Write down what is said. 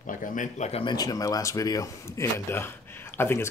Like I mentioned in my last video, and I think it's